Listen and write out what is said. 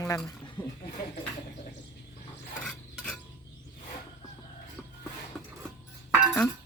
แล้วนะ เอ้า